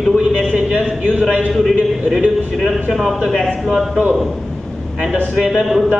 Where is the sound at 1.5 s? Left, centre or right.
Centre.